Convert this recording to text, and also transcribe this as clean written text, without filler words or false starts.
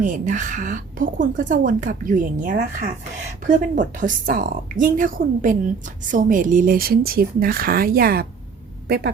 นะคะพวกคุณก็จะวนกลับอยู่อย่างนี้แหละค่ะ เพื่อเป็นบททดสอบ ยิ่งถ้าคุณเป็น soulmate relationship นะคะอย่า ไปปัก